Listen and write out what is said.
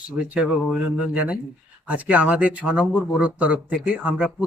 শুভেচ্ছা এবং অভিনন্দন জানাই। আজকে আমাদের 6 নম্বর বোরোর তরফ থেকে আমরা।